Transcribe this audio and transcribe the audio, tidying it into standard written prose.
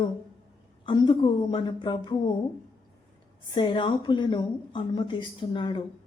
అందుకు మన ప్రభువు సెరాపులను అనుమతిస్తున్నాడు.